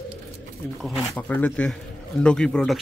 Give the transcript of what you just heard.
इनको हम पकड़ लेते हैं। अंडों की प्रोडक्शन।